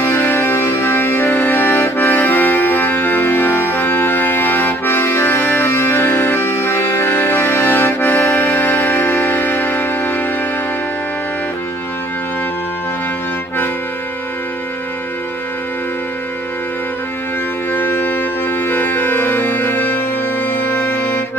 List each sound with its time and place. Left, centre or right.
0.0 s music: left
17.7 s music: left